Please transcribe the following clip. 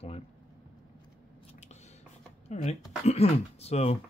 Point. All right, so.